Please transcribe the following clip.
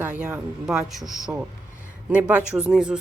Я бачу, що не бачу знизу.